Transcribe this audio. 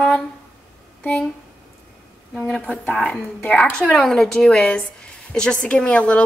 thing. And I'm gonna put that in there. Actually, what I'm gonna do is just to give me a little